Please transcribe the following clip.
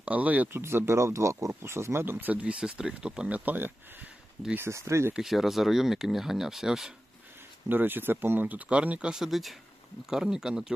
Але я тут забирав два корпуса з медом. Це дві сестри, хто пам'ятає. Дві сестри, яких я розароєм, яким я ганявся. Ось, до речі, це, по-моєму, тут карніка сидить. Карніка на трьох.